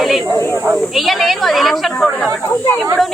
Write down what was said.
వెయ్యలేను, అది election code కాబట్టి. ఇప్పుడు.